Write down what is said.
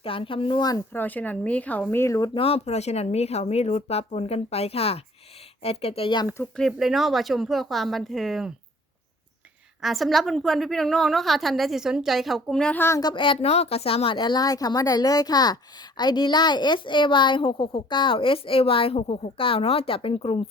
การคำนวณ เพราะฉะนั้นมีเขามีหลุดเนาะเพราะฉะนั้นมีเขามีหลุดปะปนกันไปค่ะ แอดก็จะย้ำทุกคลิปเลยเนาะว่าชมเพื่อความบันเทิง สำหรับเพื่อนๆพี่ๆน้องๆเนาะค่ะท่านใดที่สนใจเข้ากลุ่มแนวทางกับแอดเนาะก็สามารถ add ไลน์เข้ามาได้เลยค่ะ ID Line SAY 6669 SAY 6669เนาะจะเป็นกลุ่ม